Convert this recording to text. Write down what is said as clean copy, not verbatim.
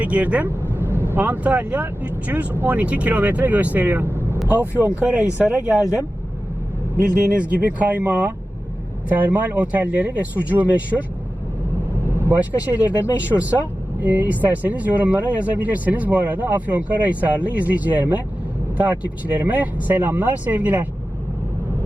Girdim. Antalya 312 kilometre gösteriyor. Afyonkarahisar'a geldim. Bildiğiniz gibi kaymağı, termal otelleri ve sucuğu meşhur. Başka şeyleri de meşhursa isterseniz yorumlara yazabilirsiniz. Bu arada Afyonkarahisarlı izleyicilerime, takipçilerime selamlar, sevgiler.